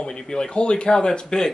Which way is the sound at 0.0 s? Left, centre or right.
Centre.